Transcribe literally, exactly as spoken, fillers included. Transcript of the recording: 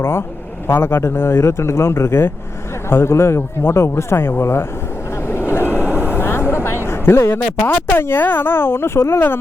அப்புறம் பாலக்காட்டு இருபத்தி ரெண்டு கிலோமீட்டர் இருக்குது. அதுக்குள்ளே மோட்டோவை பிடிச்சிட்டாங்க போல். இல்லை, என்னை பார்த்தாங்க, ஆனால் ஒன்றும் சொல்லலை.